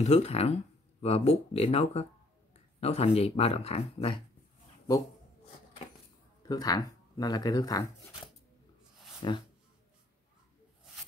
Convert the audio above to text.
Thước thẳng và bút để nối thành gì? Ba đoạn thẳng. Đây, bút, thước thẳng, đây là cây thước thẳng.